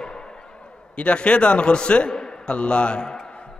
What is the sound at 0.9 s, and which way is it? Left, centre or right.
A man's voice, left.